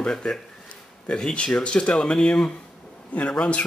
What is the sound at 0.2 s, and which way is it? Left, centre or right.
Speech, left.